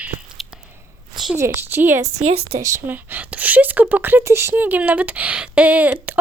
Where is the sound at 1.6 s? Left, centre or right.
Right.